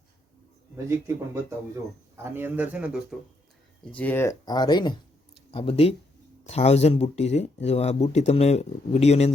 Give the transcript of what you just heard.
નજીકથી પણ બતાવું. જો આની અંદર છે ને દોસ્તો, જે આ રહી ને, આ બધી 1000 બુટ્ટી છે. જો આ બુટ્ટી તમને વિડીયોની અંદર.